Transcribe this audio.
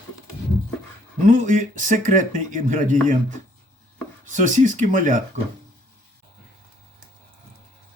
Ну і секретний інгредієнт. Сосиски малятко.